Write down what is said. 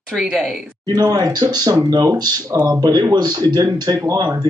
3 days? You know, I took some notes, but it didn't take long. I think.